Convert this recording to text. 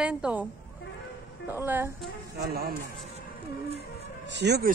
Tong. Taoh le. Ano, ano. Siyo.